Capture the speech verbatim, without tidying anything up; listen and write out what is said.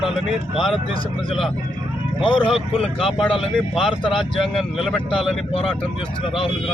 భారతదేశ ప్రజల పౌర హక్కులను కాపాడాలని, భారత రాజ్యాంగాన్ని నిలబెట్టాలని పోరాటం చేస్తున్న రాహుల్ గాంధీ.